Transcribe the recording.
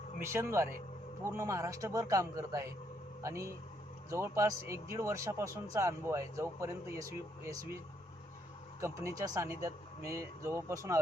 मिशनद्वारे पूर्ण महाराष्ट्रभर काम करत आहे आणि जवळपास 1-1.5 वर्षापासूनचा अनुभव आहे. जोपर्यंत SV कंपनीच्या सानिध्यात मी जवळपासून.